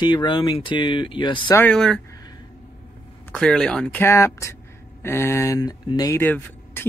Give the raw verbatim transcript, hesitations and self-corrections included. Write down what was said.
Roaming to U S Cellular, clearly uncapped, and native.